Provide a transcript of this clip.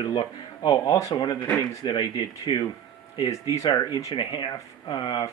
Look. Oh, also one of the things that I did too is these are 1.5 inch.